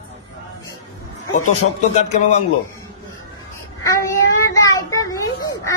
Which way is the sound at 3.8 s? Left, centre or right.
Centre.